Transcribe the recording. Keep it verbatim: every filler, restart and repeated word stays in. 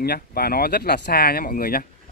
Nhá, và nó rất là xa nhá mọi người nhá.